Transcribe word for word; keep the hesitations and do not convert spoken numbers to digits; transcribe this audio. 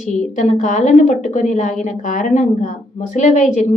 తన కాళ్ళను పట్టుకొని లాగిన కారణంగా మొసలివై జన్మి.